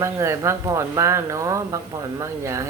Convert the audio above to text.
บ้างเอ่ยพักผ่อนบ้างเนาะพักผ่อนบ้างอย่าให้